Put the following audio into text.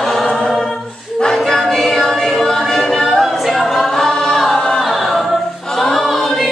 Like I'm the only one who knows your heart. Only.